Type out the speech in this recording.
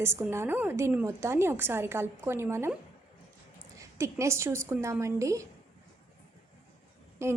వేసుకున్నాను. దీన్ని మొత్తాన్ని ఒకసారి కలుపుకొని మనం థిక్నెస్ చూసుకుందామండి. నేను